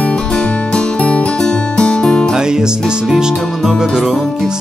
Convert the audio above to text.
А если слишком много громких